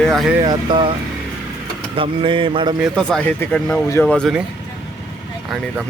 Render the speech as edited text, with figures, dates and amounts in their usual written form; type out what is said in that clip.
आहे आता धामणे मॅडम येतच आहे तिकडनं उजव्या बाजूने आणि धामणे.